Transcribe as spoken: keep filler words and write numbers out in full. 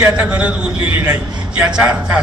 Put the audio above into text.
आता गरज उरलेली नाही. याचा अर्थ.